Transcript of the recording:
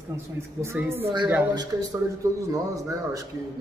Canções que vocês Não, na real, acho que é a história de todos nós, né? Eu acho que